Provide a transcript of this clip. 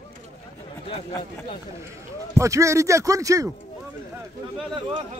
تبيع رجال كل شيء.